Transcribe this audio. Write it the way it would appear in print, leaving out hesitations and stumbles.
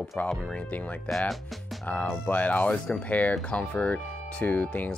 Problem or anything like that. But I always compare comfort to things.